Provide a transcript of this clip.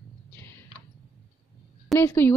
मैंने इसको यूज़।